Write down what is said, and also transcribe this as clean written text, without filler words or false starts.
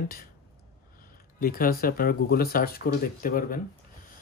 লেখা আছে, আপনারা গুগলে সার্চ করে দেখতে পারবেন।